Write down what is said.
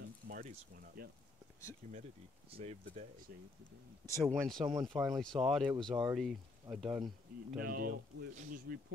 Marty's went up. Yep. Humidity saved the day. Saved the day. So when someone finally saw it, it was already a done deal? It was reported.